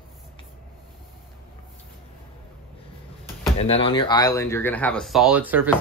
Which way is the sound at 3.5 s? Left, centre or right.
Centre.